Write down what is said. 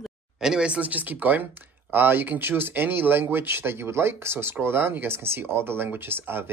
Anyways, let's just keep going. You can choose any language that you would like. So scroll down, you guys can see all the languages available.